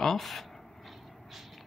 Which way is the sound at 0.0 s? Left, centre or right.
Centre.